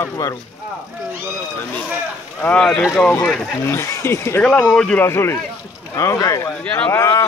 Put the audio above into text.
Akbar. Aa, nin ye kabako ye. I ka la mɔgɔ jula soli. Ok.